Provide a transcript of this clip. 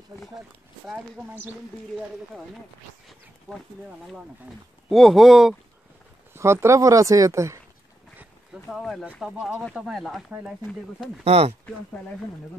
Sir प्राविधिकको मान्छेले पनि degree गरेको छ भने पस्तीले होला लड्न पाइन्छ। ओहो, खतरा पो रहेछ यो त। जस्तो अब तपाईँहरूलाई अस्थायी लाइसेन्स दिएको छ नि, त्यो अस्थायी लाइसेन्स भनेको।